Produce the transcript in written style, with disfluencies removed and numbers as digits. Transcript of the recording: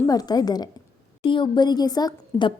ಬರ್ತಾ ಇದ್ದಾರೆ. ಪ್ರತಿಯೊಬ್ಬರಿಗೆ ಸಹ ದಪ್ಪ.